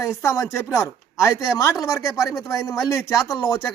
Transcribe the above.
ఇస్తామని చెప్పినారు. అయితే మాటల వరకే పరిమితమైంది, మళ్ళీ చేతల్లో వచ్చే.